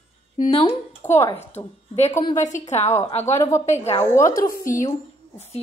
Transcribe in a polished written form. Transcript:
Não corto. Vê como vai ficar, ó. Agora eu vou pegar o outro fio, o fio.